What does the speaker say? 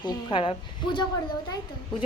খুব খারাপ। পুজো করে দেবো তাই তো? পুজো।